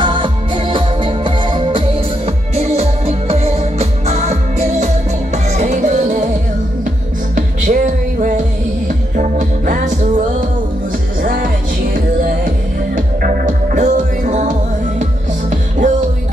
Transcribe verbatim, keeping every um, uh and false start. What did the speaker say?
Can love me better, baby. Can love me better. I can love me better. Paint my nails cherry red, match the roses that you laid. No remorse, no.